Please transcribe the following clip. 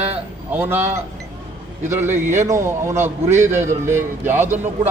ಅವನ ಇದರಲ್ಲಿ ಏನು ಅವನ ಗುರಿ ಇದೆ, ಇದರಲ್ಲಿ ಯಾವುದನ್ನು ಕೂಡ.